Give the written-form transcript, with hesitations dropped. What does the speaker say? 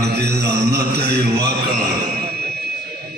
നടത്തിയത് അന്നത്തെ യുവാക്കളാണ്.